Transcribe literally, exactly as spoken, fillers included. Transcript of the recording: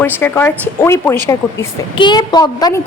পরিষ্কার করাচ্ছি, ওই পরিষ্কার করতেছে। কে পদ্মানি।